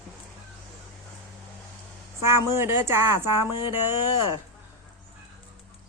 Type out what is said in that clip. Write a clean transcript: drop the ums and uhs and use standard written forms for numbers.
ซามือเด้อจ้าซามือเด้อ